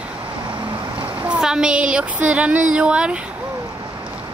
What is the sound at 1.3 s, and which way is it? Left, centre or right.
Speech, centre.